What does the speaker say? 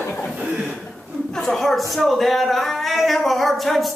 That's a hard sell, Dad. I have a hard time.